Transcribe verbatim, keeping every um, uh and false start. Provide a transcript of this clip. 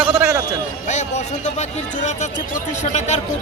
কত টাকা যাচ্ছেন? ভাইয়া, বসন্ত পাখির জোড়া চাচ্ছে পঁচিশশো টাকার।